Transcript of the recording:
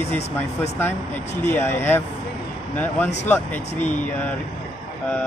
This is my first time. Actually, I have one slot actually.